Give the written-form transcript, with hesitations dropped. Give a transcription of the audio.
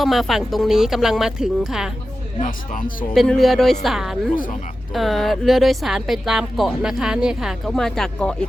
ก็มาฝั่งตรงนี้กำลังมาถึงค่ะ Nästan som เป็นเรือโดยสาร På Sametto. เรือโดยสารไปตามเกาะนะคะเนี่ยค่ะเขามาจากเกาะอีก